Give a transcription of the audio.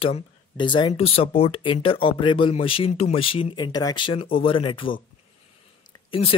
Designed to support interoperable machine-to-machine interaction over a network. In